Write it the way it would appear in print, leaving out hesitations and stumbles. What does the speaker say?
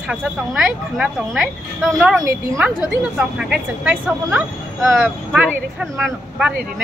Salsa tongnai, khwna tongnai. To norokni demand jodi no tongkha khe chwng tai sobono bari rikhan mano, bari rinai.